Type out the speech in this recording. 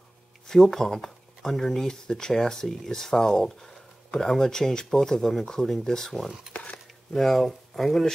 fuel pump underneath the chassis is fouled, but I'm going to change both of them, including this one. Now, I'm going to